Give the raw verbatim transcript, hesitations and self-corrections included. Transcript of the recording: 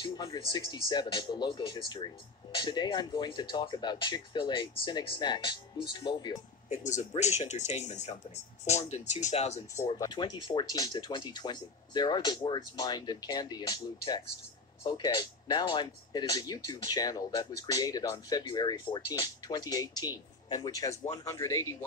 two hundred sixty-seven of the logo history. Today I'm going to talk about Chick-fil-A, Cynic Snacks, Boost Mobile. It was a British entertainment company, formed in two thousand four by twenty fourteen to twenty twenty. There are the words mind and candy in blue text. Okay, now I'm, it is a YouTube channel that was created on February fourteenth, twenty eighteen, and which has one hundred eighty-one.